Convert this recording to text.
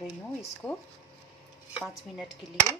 रही हूँ इसको 5 मिनट के लिए।